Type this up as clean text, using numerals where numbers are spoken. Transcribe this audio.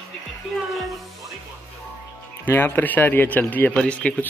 यहाँ पर शायरियाँ चल रही है, पर इसके कुछ।